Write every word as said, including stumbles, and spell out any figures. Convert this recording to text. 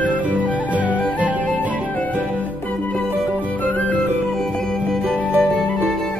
(no speech)